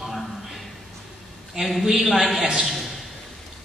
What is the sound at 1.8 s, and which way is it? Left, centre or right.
Speech, centre.